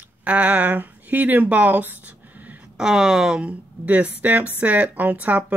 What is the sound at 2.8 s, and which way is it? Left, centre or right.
Speech, centre.